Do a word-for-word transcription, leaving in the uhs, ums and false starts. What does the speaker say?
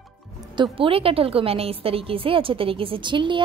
तो पूरे कटहल को मैंने इस तरीके से अच्छे तरीके से छील लिया।